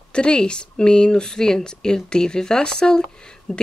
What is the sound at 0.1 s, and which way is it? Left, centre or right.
Speech, left.